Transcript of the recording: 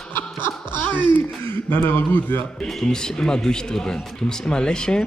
Nein, der war gut, ja. Du musst immer durchdribbeln. Du musst immer lächeln.